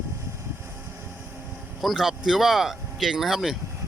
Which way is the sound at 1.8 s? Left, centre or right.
Centre.